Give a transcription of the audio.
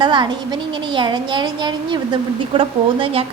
അതാണ് ഇവനിങ്ങനെ എഴഞ്ഞെഴഞ്ഞെഴഞ്ഞ് ഇതിൽ കൂടെ പോകുന്നത് ഞാൻ.